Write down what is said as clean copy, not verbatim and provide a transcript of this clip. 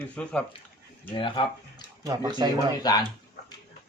ที่สุดครับ นี่นะครับ หยอดผัก วิธีคน ใส่ อีสาน